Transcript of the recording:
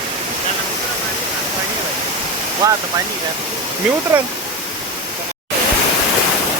वाहत पाणी का? मी उतरन.